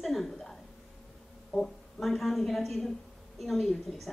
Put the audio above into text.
Den ändå där. Och man kan hela tiden inom EU till exempel.